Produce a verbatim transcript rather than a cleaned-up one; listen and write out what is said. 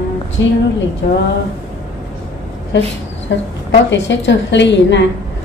Chỉ lúc lì cho có thể sẽ cho lì nè.